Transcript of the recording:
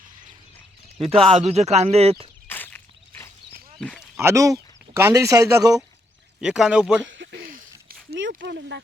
इथं आदूचे कांदे आहेत. आदू, कांद्याची साईज दाखव. एक कांदा उपड. मी उपडून.